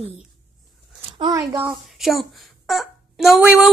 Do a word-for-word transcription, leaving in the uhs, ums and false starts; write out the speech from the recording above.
Alright, guys. So, uh, no, wait, wait.